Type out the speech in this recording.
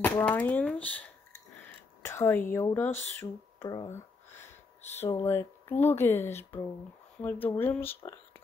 Brian's Toyota Supra. So like, look at this, bro. Like the rims.